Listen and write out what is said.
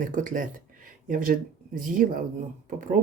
Котлет. Я вже з'їла одну. Попробую.